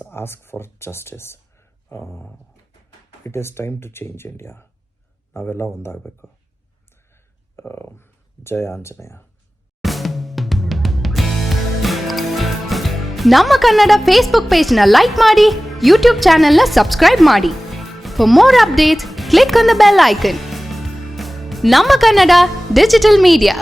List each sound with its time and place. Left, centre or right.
0.0 s speech: left
3.2 s speech: left
7.5 s speech: left
9.8 s music: centre